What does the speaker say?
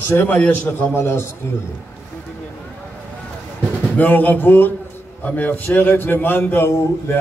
שמא יש לך מה להסתיר. מעורבות המאפשרת למאן דהוא.